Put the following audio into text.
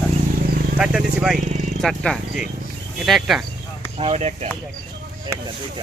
চারটা নিছি ভাই। চারটা? জি। এটা একটা? হ্যাঁ, ওইটা একটা, একটা, দুইটা।